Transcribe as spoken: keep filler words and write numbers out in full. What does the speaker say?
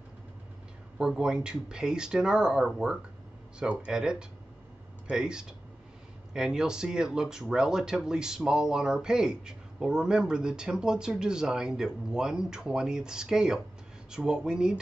We're going to paste in our artwork. So edit, paste, and you'll see it looks relatively small on our page. Well, remember, the templates are designed at one twentieth scale. So what we need